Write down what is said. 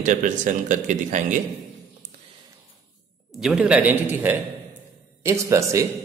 Interpretation करके दिखाएंगे। Geometrical identity है x plus a।